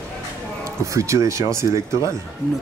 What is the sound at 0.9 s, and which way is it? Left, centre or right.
Speech, right.